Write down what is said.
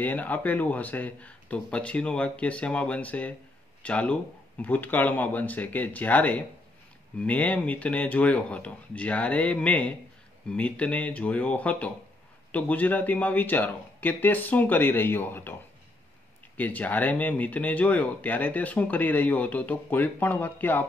Van આપેલું હશે તો પછીનું વાક્ય શેમાં બનશે? ચાલુ ભૂતકાળમાં બનશે કે જ્યારે મેં મિતને જોયો હતો, જ્યારે મેં મિતને જોયો હતો. તો ગુજરાતીમાં વિચારો કે તે શું કરી રહ્યો હતો? કે જ્યારે મેં મિતને જોયો ત્યારે તે શું કરી રહ્યો હતો? તો કોઈ પણ વાક્ય.